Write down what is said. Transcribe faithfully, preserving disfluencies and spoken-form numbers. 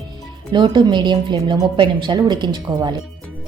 లో to medium ఫ్లేమ్లో ముప్పై నిమిషాలు ఉడికించుకోవాలి.